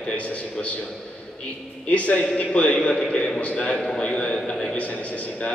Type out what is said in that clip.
A esa situación. Y ese es el tipo de ayuda que queremos dar como ayuda a la iglesia necesitada.